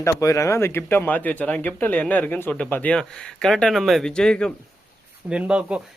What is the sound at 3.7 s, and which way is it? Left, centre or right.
Speech, centre.